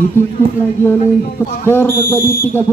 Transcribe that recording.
Dipimpin lagi oleh skor menjadi 13.